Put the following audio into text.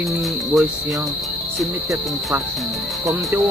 Vini bò isi an, se met tèt ou yon fason. Kòm m te wè.